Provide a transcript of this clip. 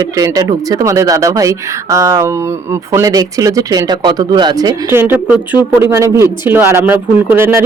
ট্রেনটা ঢুকছে। তোমাদের দাদাভাই ফোনে দেখছিল যে ট্রেনটা কত দূর আছে। ট্রেনটা প্রচুর পরিমাণে ভিড় ছিল, আর আমরা ভুল করে না।